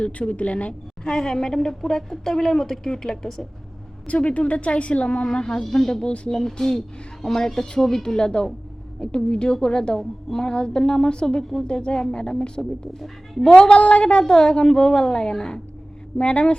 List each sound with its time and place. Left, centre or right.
0.0 s a woman's voice: left
0.7 s a woman's voice: centre
4.0 s a woman's voice: left
5.6 s a woman's voice: centre
6.1 s a woman's voice: left
6.3 s a woman's voice: centre
9.9 s a woman's voice: centre
10.3 s a woman's voice: centre
13.6 s a woman's voice: left
16.1 s a woman's voice: left